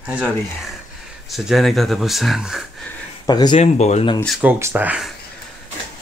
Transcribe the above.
Ay, sorry. So, dyan nagtatapos ang pag-assemble ng Skogsta.